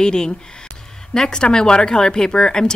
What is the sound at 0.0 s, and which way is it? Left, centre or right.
Speech, centre.